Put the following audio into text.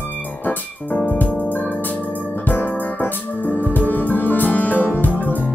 (no speech)